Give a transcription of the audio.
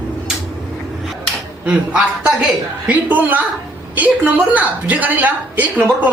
आता घे ही टोन ना, एक नंबर ना, तुझ्या गाडीला एक नंबर टोन.